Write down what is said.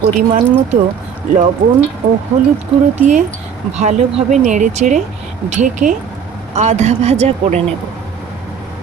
পরিমাণ মতো লবণ ও হলুদ গুঁড়ো দিয়ে ভালোভাবে নেড়েচেড়ে ঢেকে আধা ভাজা করে নেব।